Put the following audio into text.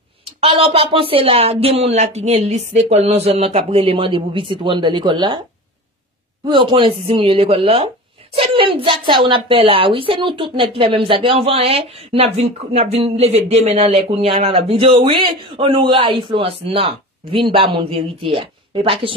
Alò w pa panse la, gen moun la ki gen lis lekòl nan zòn nan k ap rele mande pou pitit ou anndan lekòl la? Pou yo konnen si timoun yo lekòl la? Se menm zak sa yo n ap fè la a wi. Se nou tout nèt ki fè menm zak yo. Anvan en, n ap vin leve de men nan lè kounye a la, n ap vin di o wi, o nou rayi Florence. Nan. Vin ba moun verite a. E pa kesyon.